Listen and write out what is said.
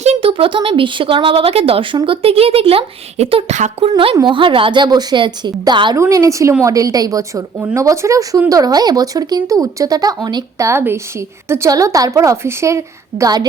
কিন্তু প্রথমে বিশ্বকর্মা বাবাকে দর্শন করতে গিয়ে দেখলাম এ তো ঠাকুর নয়, মহারাজা বসে আছে। দারুণ এনেছিল মডেলটা এই বছর, অন্য বছরেও সুন্দর হয়, এবছর কিন্তু উচ্চতাটা অনেকটা বেশি। তো চলো তারপর অফিসের গার্ডেন।